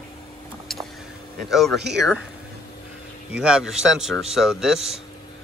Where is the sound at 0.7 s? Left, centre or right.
Centre.